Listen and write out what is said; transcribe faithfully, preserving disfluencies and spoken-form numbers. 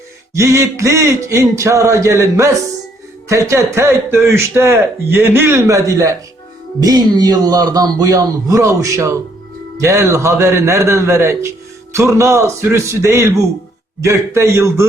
Yiğitlik inkara gelinmez. Teke tek dövüşte yenilmediler. Bin yıllardan bu yan hura uşağı. Gel haberi nereden verek? Turna sürüsü değil bu. Gökte yıldız.